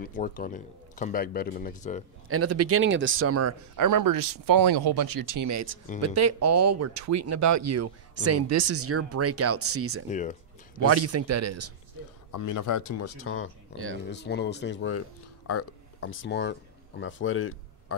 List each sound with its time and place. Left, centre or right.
0.0 s a man's voice: left
2.2 s speech: right
3.7 s speech: right
10.0 s a man's voice: centre
10.9 s speech: right
12.3 s speech: left